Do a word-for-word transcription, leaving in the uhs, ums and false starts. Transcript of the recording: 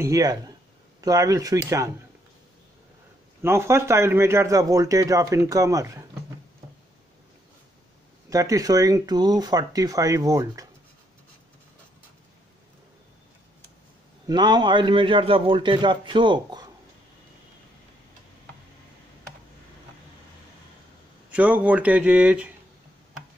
Here. So I will switch on. Now first I will measure the voltage of incomer. That is showing two forty-five volt. Now I will measure the voltage of choke. Choke voltage is